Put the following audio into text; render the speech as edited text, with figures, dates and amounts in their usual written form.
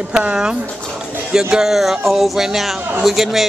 Pearl, your girl over and out. We're getting ready.